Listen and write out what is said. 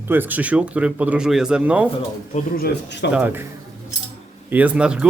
Tu jest Krzysiu, który podróżuje ze mną. Podróże z kształtem. Tak. Jest nasz.